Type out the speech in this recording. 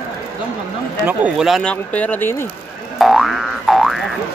Naku, wala na akong pera din eh.